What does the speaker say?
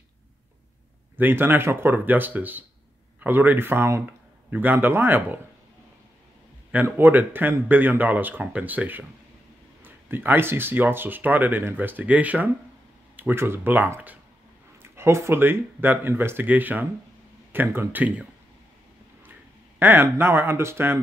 The International Court of Justice has already found Uganda liable and ordered $10 billion compensation. The ICC also started an investigation, which was blocked. Hopefully, that investigation can continue. And now I understand